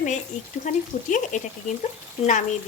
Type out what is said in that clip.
একটুখানি ফুটিয়ে এটাকে কিন্তু নামিয়ে।